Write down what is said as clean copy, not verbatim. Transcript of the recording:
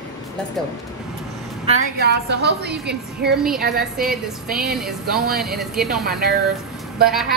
Let's go. All right, y'all, so hopefully you can hear me. As I said, this fan is going and it's getting on my nerves, but I have